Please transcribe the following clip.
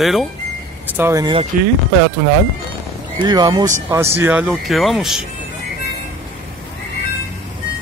Esta avenida aquí, peatonal, y vamos hacia lo que vamos.